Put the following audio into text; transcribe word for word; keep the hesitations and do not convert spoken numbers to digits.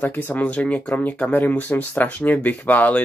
Taky samozřejmě kromě kamery musím strašně vychválit.